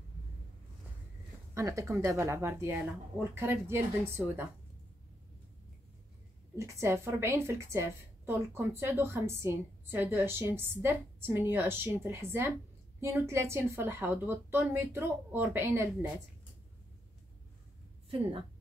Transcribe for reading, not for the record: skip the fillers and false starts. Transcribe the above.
غنعطيكم دابا العبار ديالها والكريب ديال بن سوده. الكتاف 40 في الكتاف، طولكم 59، 29 في الصدر، 28 في الحزام، 32 في الحوض، والطول مترو و40 البنات. فنه.